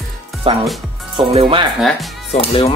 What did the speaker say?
สั่งส่งเร็วมากนะ ส่งเร็ว